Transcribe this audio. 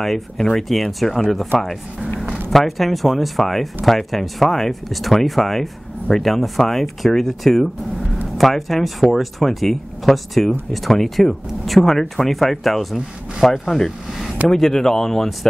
And write the answer under the 5. 5 times 1 is 5. 5 times 5 is 25. Write down the 5, carry the 2. 5 times 4 is 20, plus 2 is 22. 225,500. And we did it all in one step.